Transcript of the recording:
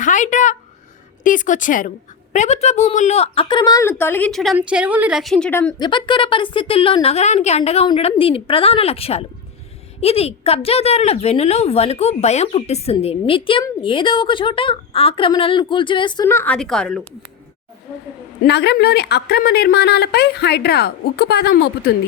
హైడ్రా తీసుకొచ్చారు. ప్రభుత్వ భూముల్లో అక్రమాలను తొలగించడం, చెరువులను రక్షించడం, విపత్కర పరిస్థితుల్లో నగరానికి అండగా ఉండడం దీని ప్రధాన లక్ష్యాలు. ఇది కబ్జాదారుల వెన్నులో వణుకు, భయం పుట్టిస్తుంది. నిత్యం ఏదో ఒక చోట ఆక్రమణలను కూల్చివేస్తున్న అధికారులు. నగరంలోని అక్రమ నిర్మాణాలపై హైడ్రా ఉక్కుపాదం మోపుతుంది.